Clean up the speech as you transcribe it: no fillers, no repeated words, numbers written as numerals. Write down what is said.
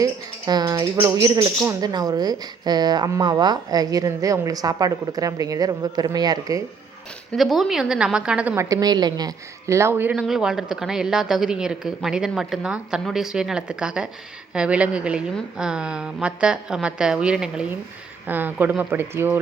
இவ்வளோ உயிர்களுக்கும் வந்து நான் ஒரு அம்மாவாக இருந்து அவங்களுக்கு சாப்பாடு கொடுக்குறேன் அப்படிங்கிறது ரொம்ப பெருமையாக இருக்குது. இந்த பூமி வந்து நமக்கானது மட்டுமே இல்லைங்க. எல்லா உயிரினங்களும் வாழ்கிறதுக்கான எல்லா தகுதியும் இருக்குது. மனிதன் மட்டும்தான் தன்னுடைய சுயநலத்துக்காக விலங்குகளையும் மற்ற மற்ற உயிரினங்களையும் கொடுமைப்படுத்தியோ.